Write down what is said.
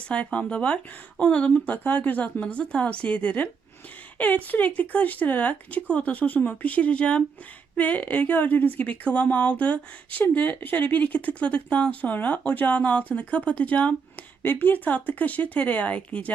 Sayfamda var. Ona da mutlaka göz atmanızı tavsiye ederim. Evet, sürekli karıştırarak çikolata sosumu pişireceğim. Ve gördüğünüz gibi kıvam aldı. Şimdi şöyle bir iki tıkladıktan sonra ocağın altını kapatacağım ve bir tatlı kaşığı tereyağı ekleyeceğim.